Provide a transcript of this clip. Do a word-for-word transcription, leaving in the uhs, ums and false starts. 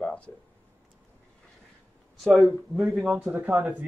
About it. So moving on to the kind of the